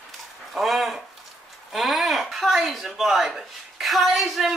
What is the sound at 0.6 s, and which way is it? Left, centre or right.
Speech, centre.